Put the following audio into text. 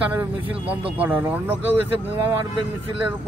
মিছিল বন্ধ করার, অন্য কেউ এসে বোমা মারবে মিছিলের।